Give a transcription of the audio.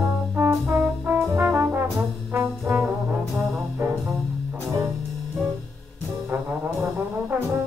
(no speech)